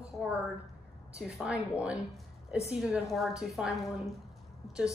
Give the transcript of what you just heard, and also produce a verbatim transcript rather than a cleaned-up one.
Hard to find one. It's even been hard to find one just.